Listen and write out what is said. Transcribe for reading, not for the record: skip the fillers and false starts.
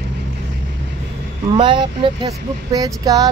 मैं अपने Facebook page का